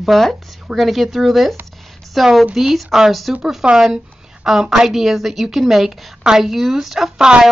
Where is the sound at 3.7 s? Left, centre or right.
Centre.